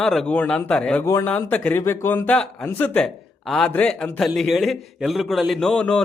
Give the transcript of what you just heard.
ರಘುವಣ್ಣ ಅಂತಾರೆ. ರಘುವಣ್ಣ ಅಂತ ಕರಿಬೇಕು ಅಂತ ಅನ್ಸುತ್ತೆ, ಆದ್ರೆ ಅಂತ ಅಲ್ಲಿ ಹೇಳಿ ಎಲ್ಲರೂ ಕೂಡ ಅಲ್ಲಿ ನೋ ನೋ.